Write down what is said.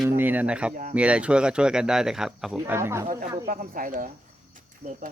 นู่นนี่นั่นนะครับ มีอะไรช่วยก็ช่วยกันได้นะครับเอาผมแป๊บนึงครับ เอาเบอร์ป้าคำใสเหรอ เบอร์ป้า